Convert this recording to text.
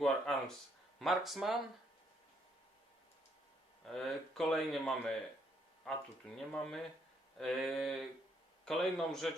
Arms Marksman. Kolejny mamy, a tu nie mamy. Kolejną rzecz.